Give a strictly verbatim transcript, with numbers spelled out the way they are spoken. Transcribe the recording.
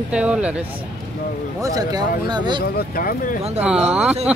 Dólares. O sea que una vez cuando Ah. hablamos.